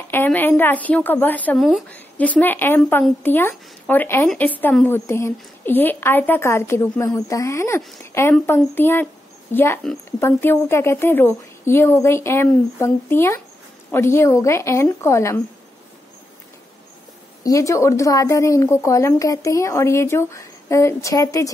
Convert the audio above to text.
M N राशियों का वह समूह जिसमें एम पंक्तियां और एन स्तंभ होते हैं, ये आयताकार के रूप में होता है, है ना। एम पंक्तियां या पंक्तियों को क्या कहते हैं, रो। ये हो गई एम पंक्तियां और ये हो गए एन कॉलम। ये जो ऊर्ध्वाधर है इनको कॉलम कहते हैं और ये जो क्षैतिज।